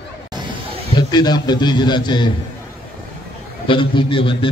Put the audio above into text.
भक्तिधाम बद्रीजिराचे परमपूजनीय वंदनीय.